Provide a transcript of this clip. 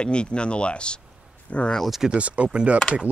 Technique nonetheless. All right, let's get this opened up, take a